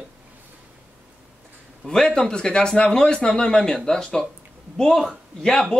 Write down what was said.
В этом, так сказать, основной момент, да, что Бог, я Бог.